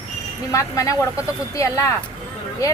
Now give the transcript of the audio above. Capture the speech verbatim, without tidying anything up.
ನೀ ಮತ್ತೆ ಮನ್ಯಾಗ ಹೊಡ್ಕೊತ ಕೂತಿ ಅಲ್ಲ.